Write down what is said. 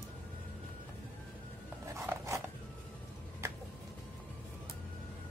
(no speech)